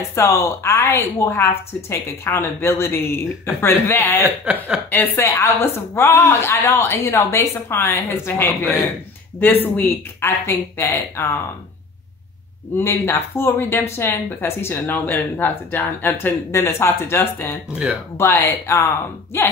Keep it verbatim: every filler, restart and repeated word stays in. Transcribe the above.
So I will have to take accountability for that and say I was wrong. I don't, you know, based upon his That's behavior this week, I think that um, maybe not full redemption because he should have known better than to talk to John, uh, to, than to talk to Justin. Yeah. But um, yeah.